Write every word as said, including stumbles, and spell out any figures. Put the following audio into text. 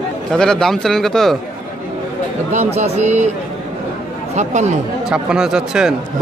চাচার দাম চালেন কত? দাম চাচ্ছি ছাপ্পান্ন। ছাপ্পান্ন হাজার চাচ্ছেন।